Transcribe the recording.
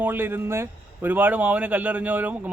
മുകളിലിരുന്ന് ഒരുപാട് മാവിന് കല്ലെറിഞ്ഞവരും.